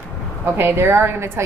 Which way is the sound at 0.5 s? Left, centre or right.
Right.